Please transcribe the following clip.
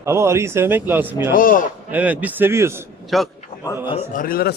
Ama arıyı sevmek lazım ya. Çok. Evet, biz seviyoruz. Çok. Arılara.